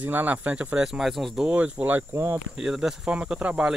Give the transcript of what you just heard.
Lá na frente oferece mais uns dois, vou lá e compro. E é dessa forma que eu trabalho.